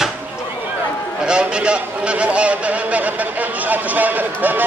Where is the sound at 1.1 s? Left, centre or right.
Centre.